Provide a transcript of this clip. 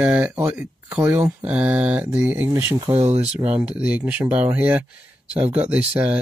Coil, the ignition coil is around the ignition barrel here. So I've got this